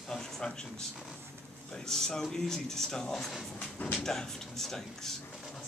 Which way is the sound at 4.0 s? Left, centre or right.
Centre.